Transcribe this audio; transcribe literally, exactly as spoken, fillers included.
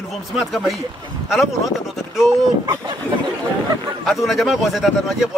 Uniform smart kama hii. Alafu unaota ndoto kidogo. Hata una jamaa kwa seta tanwajia.